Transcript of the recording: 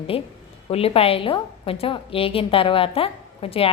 ఉల్లిపాయలు కొంచెం వేగిన తర్వాత కొంచెం.